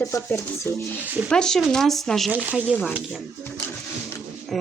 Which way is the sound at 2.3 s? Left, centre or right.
Right.